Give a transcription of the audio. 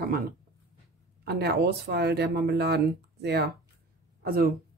Kann man an der Auswahl der Marmeladen sehr, also.